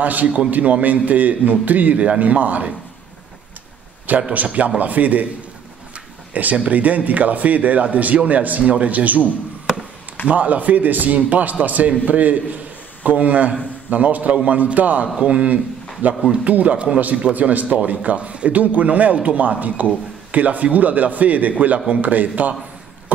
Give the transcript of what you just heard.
Lasci continuamente nutrire, animare. Certo, sappiamo, la fede è sempre identica, la fede è l'adesione al Signore Gesù, ma la fede si impasta sempre con la nostra umanità, con la cultura, con la situazione storica, e dunque non è automatico che la figura della fede, quella concreta,